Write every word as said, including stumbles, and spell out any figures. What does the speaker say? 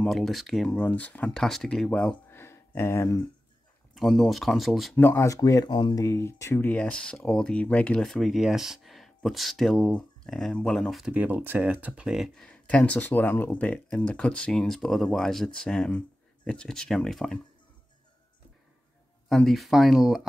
Model, this game runs fantastically well um, on those consoles. Not as great on the two D S or the regular three D S, but still um, well enough to be able to, to play. Tends to slow down a little bit in the cutscenes, but otherwise it's, um, it's, it's generally fine. And the final